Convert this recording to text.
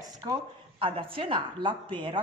Riesco ad azionarla per